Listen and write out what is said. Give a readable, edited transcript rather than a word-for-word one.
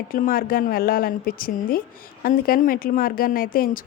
మెట్ల మార్గాన్ని వెళ్ళాలనిపించింది. అందుకని మెట్ల మార్గాన్ని అయితే.